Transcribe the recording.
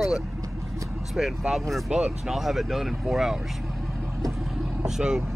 It's paying 500 bucks and I'll have it done in 4 hours. So